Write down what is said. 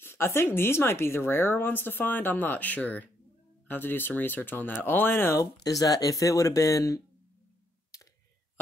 I think these might be the rarer ones to find. I'm not sure. I have to do some research on that. All I know is that if it would have been